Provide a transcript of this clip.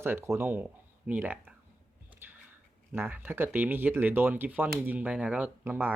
Search โคโน่นี่แหละ นะ ถ้าเกิดตีไม่ฮิตหรือโดนกิฟฟอนยิงไปนะก็ลำบาก